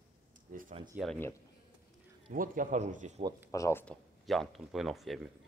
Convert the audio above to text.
Здесь фронтьера нет. Вот я хожу здесь, вот, пожалуйста. Я Антон Буйнов, я имею в виду.